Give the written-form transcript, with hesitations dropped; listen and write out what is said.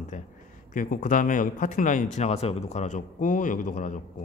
그리고 그 다음에 여기 parting line 지나가서 여기도 갈아줬고 여기도 갈아줬고.